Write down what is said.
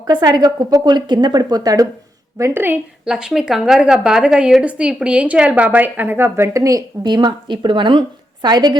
ఒక్కసారిగా కుప్పకూలి కింద పడిపోతాడు. వెంటనే లక్ష్మి కంగారుగా బాధగా ఏడుస్తూ ఇప్పుడు ఏం చేయాలి బాబాయ్ అనగా వెంటనే భీమా ఇప్పుడు మనం సాయి దగ్గర.